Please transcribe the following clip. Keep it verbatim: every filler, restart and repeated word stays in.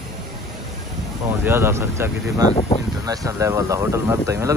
बहुत ज़्यादा खर्चा की मैं international level the hotel में तो।